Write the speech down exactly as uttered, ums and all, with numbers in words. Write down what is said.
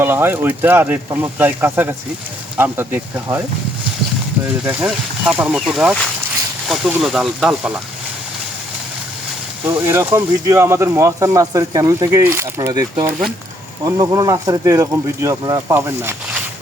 বলা হয় ওইটা আর রেড পালমার প্রায় কাছাকাছি আমটা দেখতে হয়। তো এই যে দেখেন ছাতার মতো গাছ, কতগুলো ডাল ডালপালা। তো এরকম ভিডিও আমাদের মহাস্থান নার্সারি চ্যানেল থেকেই আপনারা দেখতে পারবেন, অন্য কোনো নার্সারিতে এরকম ভিডিও আপনারা পাবেন না।